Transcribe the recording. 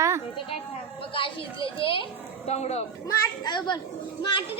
मग काय शिजले ते? माटी.